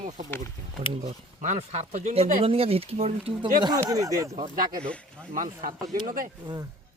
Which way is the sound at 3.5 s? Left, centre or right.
Right.